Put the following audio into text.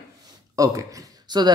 Okay, so the